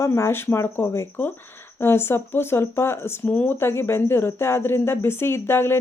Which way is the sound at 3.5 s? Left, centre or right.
Left.